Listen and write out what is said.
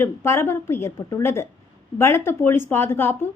பரபரப்பு ஏற்பட்டுள்ளது. பலத்த போலீஸ் பாதுகாப்பு.